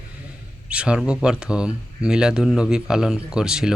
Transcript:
সর্বপ্রথম মিলাদুন্নবী পালন করছিল।